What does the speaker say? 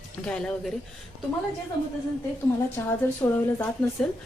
घ्यायला वगैरे. तुम्हाला जे जमत असेल ते. तुम्हाला चहा जर सोडवलं जात नसेल.